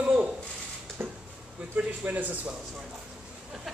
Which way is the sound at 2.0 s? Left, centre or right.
Right.